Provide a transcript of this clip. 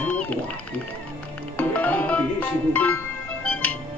我大汉，我欲空头伫你身躯边。